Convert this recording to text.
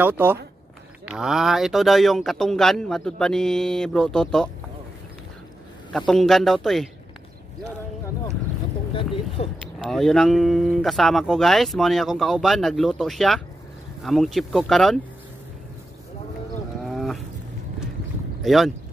Daw to. Ah, ito daw yung katunggan, matud pa ni Bro Toto. Katunggan daw to eh. Yan ang ano, katunggan dito. Oh, yun ang kasama ko guys. Mo ni akong kauban, nagluto siya. Among chip cook karon. Ah, ayun.